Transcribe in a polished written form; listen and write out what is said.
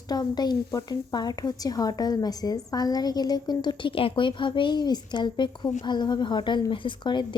Of the important part হচ্ছে hot oil message. পার্লারে গেলেও কিন্তু ঠিক একইভাবেই স্ক্যাল্পে খুব ভালোভাবে hot oil message করে।